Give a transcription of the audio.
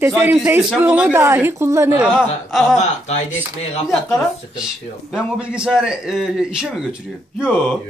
Senin Sanki istesem buna göre Facebook'unu dahi kullanırım. Aha, aha. Baba kaydetmeyi Bir dakika lan. kapatmış, sıkıntı yok. Ben bu bilgisayarı işe mi götürüyorum? Yok.